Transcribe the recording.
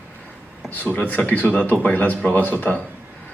सुरतसाठी सुद्धा तो पहिलाच प्रवास होता.